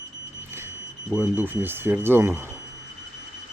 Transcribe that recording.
Błędów nie stwierdzono.